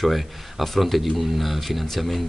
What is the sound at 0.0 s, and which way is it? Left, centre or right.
Speech, centre.